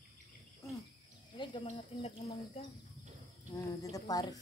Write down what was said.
Ay, gaman natin nagmangga. Dito pares.